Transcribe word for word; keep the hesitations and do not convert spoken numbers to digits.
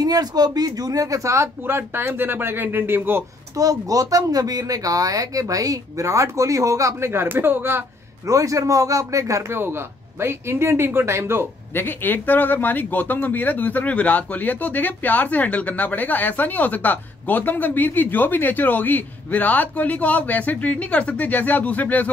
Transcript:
Seniors को भी junior के साथ पूरा टाइम देना पड़ेगा इंडियन टीम को। तो गौतम गंभीर ने कहा है कि भाई विराट कोहली होगा अपने घर पे होगा, रोहित शर्मा होगा अपने घर पे होगा, भाई इंडियन टीम को टाइम दो। देखिए एक तरफ अगर मानी गौतम गंभीर है, दूसरी तरफ विराट कोहली है, तो देखिए प्यार से हैंडल करना पड़ेगा, ऐसा नहीं हो सकता। गौतम गंभीर की जो भी नेचर होगी, विराट कोहली को आप वैसे ट्रीट नहीं कर सकते जैसे आप दूसरे प्लेयर्स को।